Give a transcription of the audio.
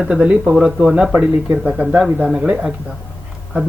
ಭಾರತದಲ್ಲಿ ಪೌರತ್ವವನ್ನು ಪಡಿಲಿಕ್ಕೆ ಇರ್ತಕ್ಕಂಥ ವಿಧಾನಗಳೇ ಆಗಿದ್ದಾವೆ.